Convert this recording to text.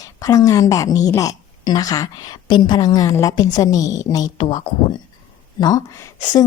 พลังงานแบบนี้แหละนะคะ เป็นพลังงานและเป็นเสน่ห์ในตัวคุณ เนาะซึ่ง